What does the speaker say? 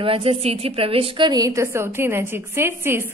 દરવાજા સી થી પ્રવેશ કરીએ તો સૌથી નજીક છે સી.